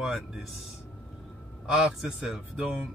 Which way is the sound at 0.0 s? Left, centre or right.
Centre.